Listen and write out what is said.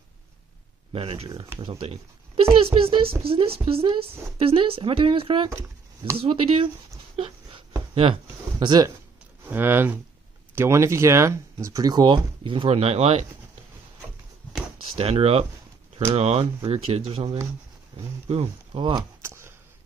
Manager or something. Business, business, business, business, business. Am I doing this correct? Is this what they do? Yeah, that's it. And get one if you can. It's pretty cool, even for a nightlight. Stand her up, turn it on for your kids or something. And boom, voila.